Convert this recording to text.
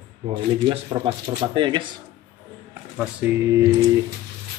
Oh, ini juga seperempat-seperempatnya ya guys, masih.